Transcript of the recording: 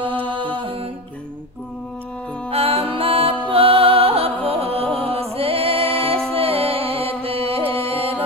Άμα ποπός.